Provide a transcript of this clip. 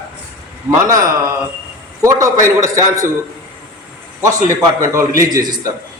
మన ఫోటో పైన కూడా stamps postal department వాళ్ళు రిలీజ్ చేసిస్తారు.